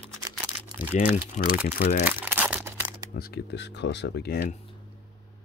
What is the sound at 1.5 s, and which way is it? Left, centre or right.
Speech, left.